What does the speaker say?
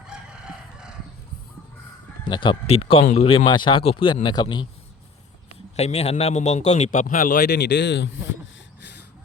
นะครับ ติดกล้องหรือเรียมาช้ากว่าเพื่อนนะครับนี่ ใครไม่หันหน้ามามองกล้องนี่ปรับ500ได้นี่เด้อ